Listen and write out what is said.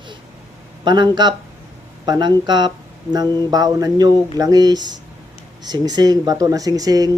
Panangkap. Panangkap ng baon ng nyog, langis, singsing, bato na singsing.